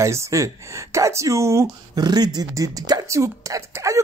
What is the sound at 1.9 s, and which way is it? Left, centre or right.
Speech, right.